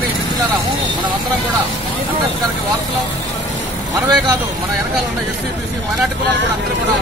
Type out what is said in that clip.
మిత్రులారా, మనమందరం కూడా అంబేద్కర్కి వారసులం. మనమే కాదు, మన వెనకాల ఉన్న SC, BC, minority కులాలు కూడా అందరూ కూడా.